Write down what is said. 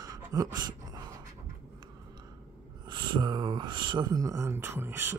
Oops. So 7 and 26.